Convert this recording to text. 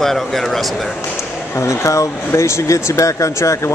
Flat out got to wrestle there. And then Kyle Bashan gets you back on track at